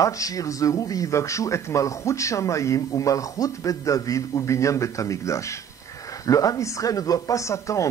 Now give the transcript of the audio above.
Le Ham Israël ne doit pas s'attendre.